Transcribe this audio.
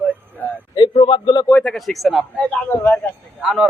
এই প্রবাদগুলো কই থেকে শিখছেন আপনি? আনোয়ার।